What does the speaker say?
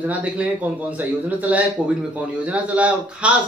योजना देख लेंगे, कौन कौन सा योजना चला है, कोविड में कौन योजना चला है, और खास।